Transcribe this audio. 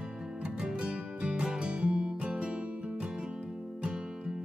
(no speech)